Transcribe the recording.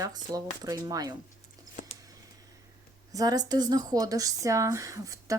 Слово "приймаю". Зараз ти знаходишся в